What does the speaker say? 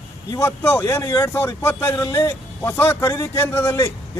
ಇವತ್ತು ಏನು 2025ರಲ್ಲಿ ಹೊಸ ಖರೀದಿ ಕೇಂದ್ರದಲ್ಲಿ.